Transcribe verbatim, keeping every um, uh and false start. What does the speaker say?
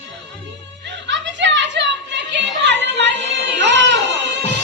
আমি যে আজও আপনাকে ভালোবাসি। না।